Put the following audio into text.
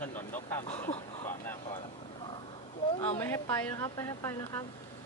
ถนนนกข้ามถนนขวางหน้าพ่อแล้ว เอาไม่ให้ไปนะครับ ไม่ให้ไปนะครับ